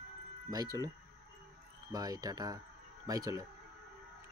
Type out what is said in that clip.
பாய் சொல்லு. பாய், டாட்டா, பாய் சொல்லு.